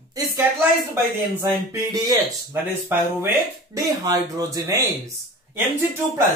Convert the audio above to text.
Is catalyzed by the enzyme PDH, that is pyruvate dehydrogenase. Mg2+